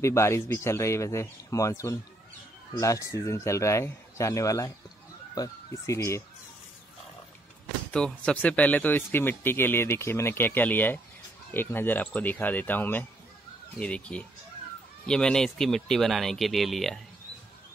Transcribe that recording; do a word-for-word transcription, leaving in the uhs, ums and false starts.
अभी बारिश भी चल रही है, वैसे monsoon last season चल रहा है, जाने वाला है, पर इसीलिए। तो सबसे पहले तो इसकी मिट्टी के लिए देखिए मैंने क्या क्या लिया है, एक नज़र आपको दिखा देता हूँ मैं। ये देखिए, ये मैंने इसकी मिट्टी बनाने के लिए लिया है।